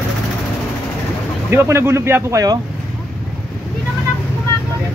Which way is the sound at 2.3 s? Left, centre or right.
Right.